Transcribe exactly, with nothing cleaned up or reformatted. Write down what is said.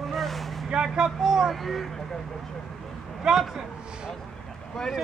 You got cut four. Johnson.